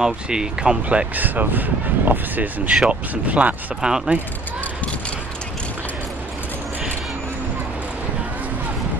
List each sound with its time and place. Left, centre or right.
0.0 s speech: centre
0.8 s speech: right
3.8 s speech: centre